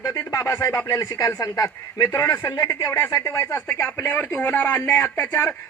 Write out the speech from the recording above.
पद्धतीत बाबासाहेब आपल्याला शिकायला सांगतात. मित्रांनो, संघटित एवढ्यासाठी व्हायचं असतं की आपल्यावरती होणारा अन्याय, अत्याचार.